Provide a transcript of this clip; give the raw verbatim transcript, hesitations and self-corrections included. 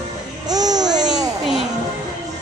What do you think?